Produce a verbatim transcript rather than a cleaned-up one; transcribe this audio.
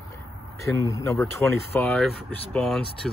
Pin number twenty-five responds to